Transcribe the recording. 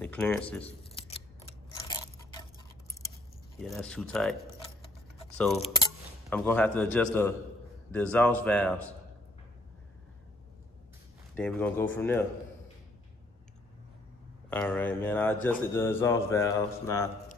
The clearances. Yeah, that's too tight. So I'm gonna have to adjust the exhaust valves. Then we're gonna go from there. All right, man, I adjusted the exhaust valves. Now,